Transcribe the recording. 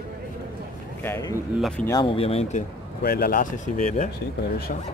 Ok. La finiamo ovviamente. Quella là se si vede. Sì, quella rossa.